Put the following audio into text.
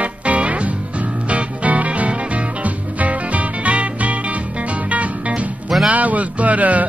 When I was but a